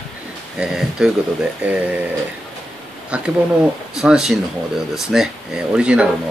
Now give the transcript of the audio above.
ということで、あけぼの三線の方ではですね、オリジナルの